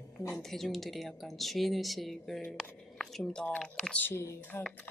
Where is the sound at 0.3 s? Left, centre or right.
Centre.